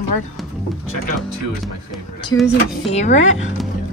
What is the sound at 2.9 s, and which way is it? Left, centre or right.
Speech, left.